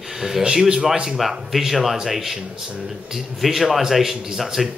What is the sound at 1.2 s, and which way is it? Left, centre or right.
Speech, centre.